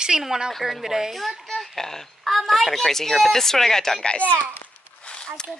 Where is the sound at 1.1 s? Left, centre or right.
Centre.